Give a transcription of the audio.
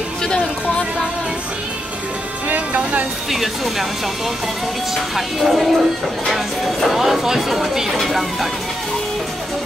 觉得很夸张啊。因为钢弹 SEED 是我们两个小时候高中一起看的，然后那时候也是我们第一部钢弹。